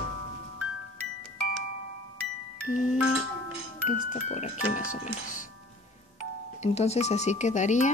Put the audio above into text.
Y esta por aquí más o menos. Entonces así quedaría.